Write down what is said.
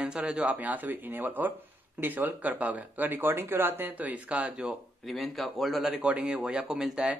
Sensor है जो आप यहाँ से भी इनेबल और डिसेबल कर पाओगे। अगर रिकॉर्डिंग की ओर आते हैं तो इसका जो रिवेंज का ओल्ड वाला रिकॉर्डिंग है वही आपको मिलता है।